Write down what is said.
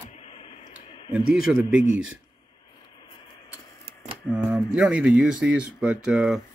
And these are the biggies. You don't need to use these, but